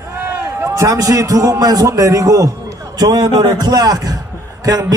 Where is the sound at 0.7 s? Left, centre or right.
Right.